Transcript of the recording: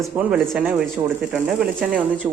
Spoon വെളിച്ചെണ്ണ ഒഴിച്ചു കൊടുത്തിട്ടുണ്ട്. വെളിച്ചെണ്ണ ഒന്ന്